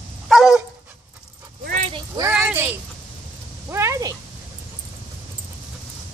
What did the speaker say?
Where are they? Where are they? Where are they?